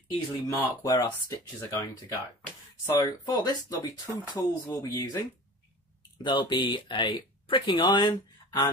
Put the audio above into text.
easily mark where our stitches are going to go. So for this, there'll be two tools we'll be using. There'll be a pricking iron and